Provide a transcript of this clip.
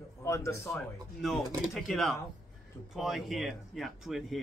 On the soil. No, you take it out. Pour it here. Yeah, put it here.